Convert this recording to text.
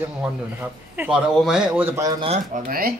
ยังงอนอยู่นะครับกอดโอไหมโอจะไปแล้วนะ กอดไหม